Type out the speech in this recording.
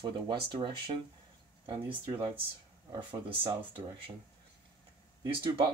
For the west direction, and these three lights are for the south direction. These two buttons.